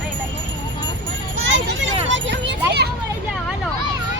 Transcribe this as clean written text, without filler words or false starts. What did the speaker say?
હાલો.